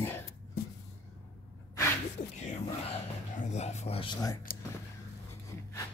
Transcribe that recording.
Get the camera or the flashlight.